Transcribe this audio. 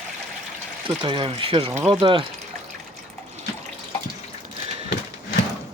Tutaj mam świeżą wodę.